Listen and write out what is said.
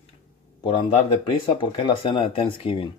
Por andar deprisa, porque es la cena de Thanksgiving.